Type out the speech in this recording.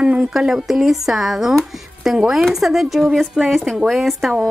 Nunca la he utilizado. Tengo esta de Juvia's Place, tengo esta.